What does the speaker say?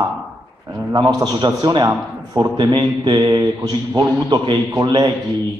La nostra associazione ha fortemente così voluto che i colleghi